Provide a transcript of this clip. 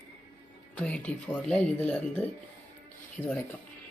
284இல் இதிலேருந்து இது வரைக்கும்.